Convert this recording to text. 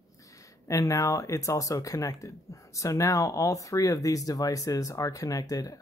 And now it's also connected. So now all three of these devices are connected.